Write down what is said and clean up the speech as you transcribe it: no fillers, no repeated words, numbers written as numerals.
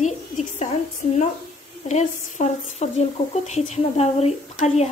ديك الساعة نتسنى غير الصفار ديال الكوكوط، حيت حنا ضروري بقى ليا.